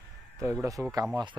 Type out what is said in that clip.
ତ ଏଗୁଡ଼ା ସବୁ କାମ ଆସ୍ତେ।